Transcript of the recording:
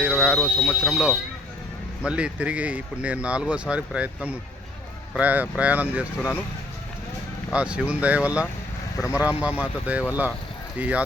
26వ సంవత్సరంలో మళ్ళీ తిరిగి ఇప్పుడు నేను నాలుగోసారి ప్రయాణం చేస్తున్నాను. ఆ శివుని దయ వల్ల, భ్రమరాంబ మాత దయ వల్ల ఈ యాత్ర.